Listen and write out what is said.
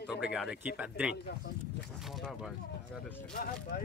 Muito obrigado, equipe Adrem. Bom trabalho. Agradecer.